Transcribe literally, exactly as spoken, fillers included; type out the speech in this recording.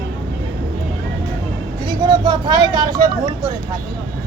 যদি কোনো কথায় কারো সে ভুল করে থাকি।